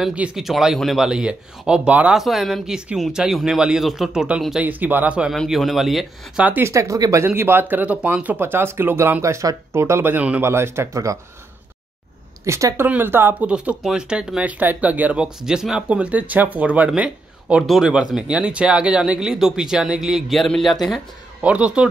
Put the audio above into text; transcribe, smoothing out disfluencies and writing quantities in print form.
की इसकी चौड़ाई होने वाली है और 1200 mm की इसकी ऊंचाई होने वाली है दोस्तों। टोटल ऊंचाई इसकी 1200 mm की होने वाली है। साथ ही इस ट्रैक्टर के वजन की बात करें तो 550 किलोग्राम का इसका टोटल वजन होने वाला है इस ट्रैक्टर का। इस ट्रैक्टर में मिलता है आपको दोस्तों constant match type का गियरबॉक्स, जिसमें आपको मिलते हैं 6 फॉरवर्ड में और 2 रिवर्स में, यानी 6 आगे जाने के लिए, 2 पीछे आने के लिए गियर मिल जाते हैं। और दोस्तों